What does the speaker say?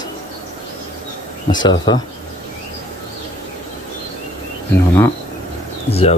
مسافة من هنا. الزاوية.